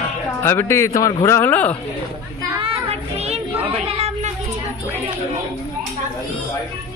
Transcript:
আর বেটি, তোমার ঘোরা হলো? পেলাম না কিছু।